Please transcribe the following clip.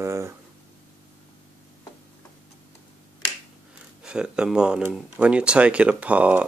fit them on. And when you take it apart,